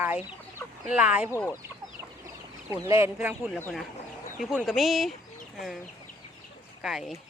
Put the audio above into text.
าย มันหลายโพด พุ่นแล่นไปทางพุ่นแล้วพุ่นนะ อยู่พุ่นก็มี เออ ไก่